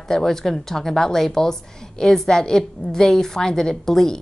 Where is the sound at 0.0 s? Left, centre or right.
Centre.